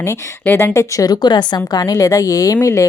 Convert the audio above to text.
లేదంటే చెరుకు రసం కానీ, లేదా ఏమీ.